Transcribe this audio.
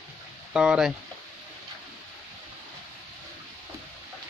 To đây.